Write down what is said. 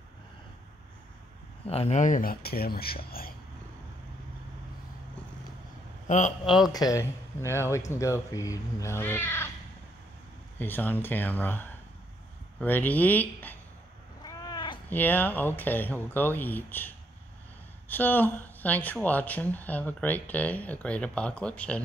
I know you're not camera shy. Oh, okay. Now we can go feed now that he's on camera. Ready to eat? Yeah, okay. We'll go eat. So, thanks for watching. Have a great day, a great apocalypse, and